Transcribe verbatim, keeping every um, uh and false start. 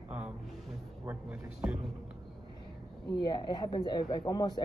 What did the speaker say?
Um, with working with your student? Yeah, it happens every, like almost.